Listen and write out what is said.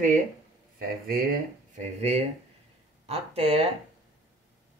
Ferver, ferver, até.